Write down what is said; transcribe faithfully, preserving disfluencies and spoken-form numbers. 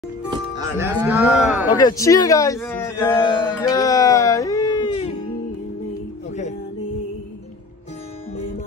Ah, let's go. Okay, cheer guys. Yeah. Yeah. Okay.